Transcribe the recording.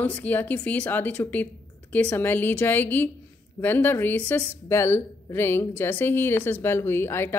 किया कि फीस आधी छुट्टी के समय ली जाएगी। When the recess bell rang, जैसे ही रेसेस बेल हुई, आई।